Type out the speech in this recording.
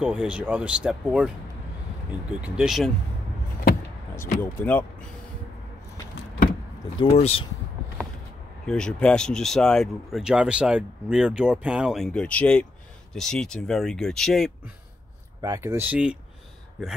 Here's your other stepboard in good condition. As we open up the doors, here's your passenger side, driver's side rear door panel in good shape. The seat's in very good shape. Back of the seat, your